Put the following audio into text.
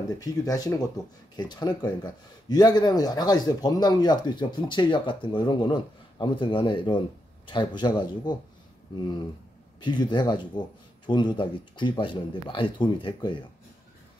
비교도 하시는 것도 괜찮을 거예요. 그러니까 유약이라는 건 여러 가지 있어요. 법랑유약도 있죠. 분체유약 같은 거 이런 거는 아무튼 간에 이런 잘 보셔가지고 비교도 해가지고 좋은 도자기 구입하시는데 많이 도움이 될 거예요.